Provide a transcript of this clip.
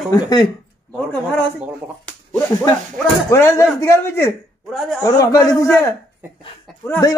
Warka maxaa raasay? Waraad meesha dagaal ma jir. War waxbaa lagu sheega. Day.